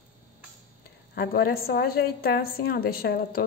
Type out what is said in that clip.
Agora é só ajeitar assim, ó, deixar ela toda.